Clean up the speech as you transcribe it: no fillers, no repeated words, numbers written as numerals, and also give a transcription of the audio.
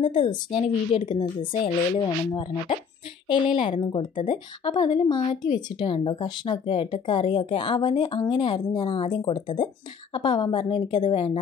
അന്നത്തെ ദിവസം ഞാൻ വീഡിയോ എടുക്കുന്ന ദിവസം ഇലയിൽ വേണമെന്ന് പറഞ്ഞിട്ട് ഇലയിലായിരുന്നു കൊടുത്തത്. അപ്പോൾ അതിൽ മാറ്റി വെച്ചിട്ട് കണ്ടോ കഷ്ണമൊക്കെ ആയിട്ട് കറിയൊക്കെ അവന് അങ്ങനെയായിരുന്നു ഞാൻ ആദ്യം കൊടുത്തത്. അപ്പോൾ അവൻ പറഞ്ഞു എനിക്കത് വേണ്ട.